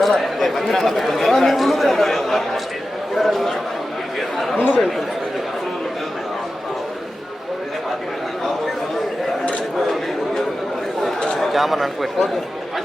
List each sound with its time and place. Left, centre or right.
0.0 s speech: centre
3.2 s a sound: centre
4.5 s chatter: right
11.3 s speech: centre